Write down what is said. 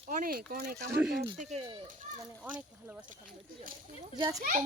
অনেক অনেক আমার তরফ থেকে মানে অনেক ভালোবাসা থাকবে, ঠিক আছে? জাস্ট।